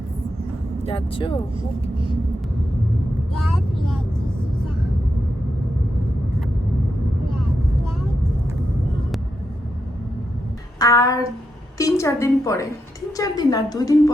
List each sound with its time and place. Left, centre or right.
0.9 s a woman's voice: centre
10.8 s child singing: centre
11.8 s a woman's voice: centre